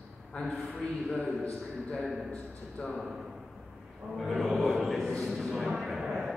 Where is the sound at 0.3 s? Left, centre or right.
Left.